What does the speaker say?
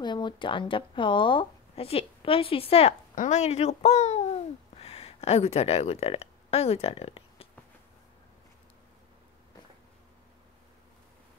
왜 못 안 잡혀? 다시 또 할 수 있어요. 엉덩이를 들고 뽕! 아이고 잘해, 아이고 잘해, 아이고 잘해, 우리.